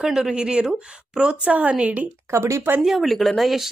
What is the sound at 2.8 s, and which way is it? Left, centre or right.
Speech, centre.